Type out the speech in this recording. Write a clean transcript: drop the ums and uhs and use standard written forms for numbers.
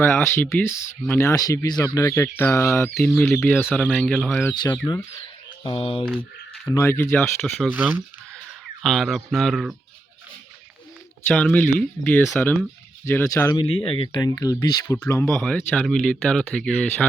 প্রায় 80 পিস, মানে 80 পিস আপনার এক একটা 3 মিলি বিএসআরএম অ্যাঙ্গেল হয় হচ্ছে আপনার 9 কেজি 800 গ্রাম। আর আপনার 4 মিলি বিএসআরএম, যেটা 4 মিলি এক একটা অ্যাঙ্গেল 20 ফুট লম্বা হয়, 4 মিলি 13 থেকে সাড়ে।